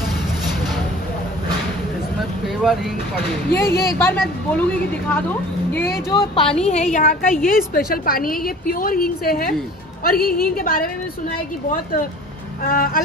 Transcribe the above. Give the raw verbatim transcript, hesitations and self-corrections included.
इसमें प्योर हींग पड़ी है। ये ये एक बार मैं बोलूँगी कि दिखा दो, ये जो पानी है यहाँ का, ये स्पेशल पानी है, ये प्योर हींग से है। और ये हींग के बारे में भी सुना है कि बहुत आ,